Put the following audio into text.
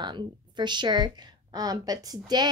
for sure. But today